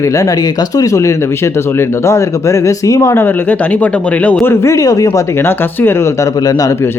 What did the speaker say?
நடிகை கஸ்தூரி சொல்லியிருந்த விஷயத்தை சொல்லியிருந்ததோ அதற்கு பிறகு சீமானவர்களுக்கு தனிப்பட்ட முறையில் ஒரு வீடியோவையும் பார்த்தீங்கன்னா கஸ்தூரி அவர்கள் தரப்புல இருந்து அனுப்பி.